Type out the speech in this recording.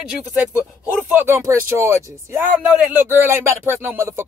You for sex, who the fuck gonna press charges? Y'all know that little girl ain't about to press no motherfucking